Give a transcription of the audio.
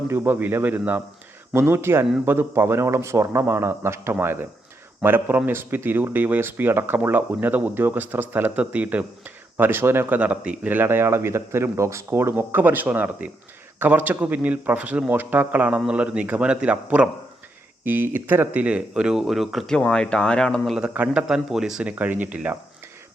രൂപ വില വരുന്ന 350 പവനോളം സ്വർണമാണ് നഷ്ടമായത്. മലപ്പുറം SP, Tirur DYSP അടക്കമുള്ള ഉന്നത ഉദ്യോഗസ്ഥർ സ്ഥലത്തെത്തിയിട്ട് പരിശോധനയൊക്കെ നടത്തി. വിരലടയാള വിദഗ്ധരും ഡോഗ് സ്ക്വാഡും ഒക്കെ പരിശോധന നടത്തി. കവർച്ചയ്ക്കു പിന്നിൽ പ്രൊഫഷണൽ മോഷ്ടാക്കളാണെന്നുള്ളൊരു നിഗമനത്തിലപ്പുറം ഇത്തരത്തിൽ ഒരു കൃത്യമായിട്ട് ആരാണെന്നുള്ളത് കണ്ടെത്താൻ പോലീസിന് കഴിഞ്ഞിട്ടില്ല.